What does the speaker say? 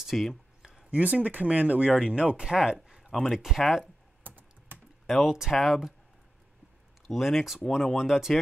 Using the command that we already know, cat, I'm going to cat ltab linux101.txt.